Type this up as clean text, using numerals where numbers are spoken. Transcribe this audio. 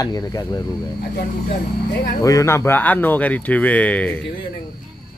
Ngene gak kleru kae. Acuan kuda. Oh ya nambahan no keri dhewe. Dhewe ning.